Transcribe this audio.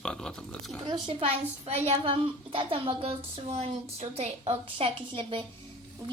Spadła tabletka. I proszę Państwa, ja Wam, tata, mogę odsłonić tutaj o krzaki, żeby